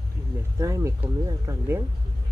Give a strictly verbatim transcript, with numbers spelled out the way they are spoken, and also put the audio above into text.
Y me trae mi comida también.